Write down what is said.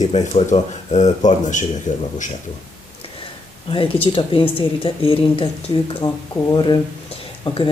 Egyfajta partnerséget kérek lakosságtól. Ha egy kicsit a pénzt érintettük, akkor a